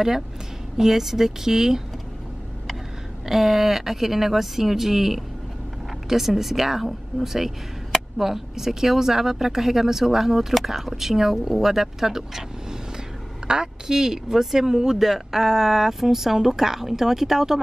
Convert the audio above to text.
E esse daqui é aquele negocinho de acender cigarro, não sei. Bom, esse aqui eu usava pra carregar meu celular no outro carro, tinha o adaptador. Aqui você muda a função do carro, então aqui tá automático.